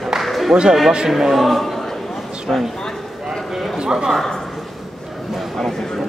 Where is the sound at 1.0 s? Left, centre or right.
Centre.